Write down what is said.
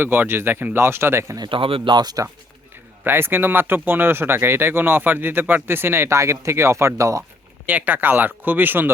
Gorgeous. দেখেন ব্লাউজটা দেখেন, এটা হবে ব্লাউজটা। প্রাইস কিন্তু মাত্র 1500 টাকা। এটাই কোনো অফার দিতে পারতেছি না, এটা আগের থেকে অফার দেওয়া। এই একটা কালার খুবই সুন্দর।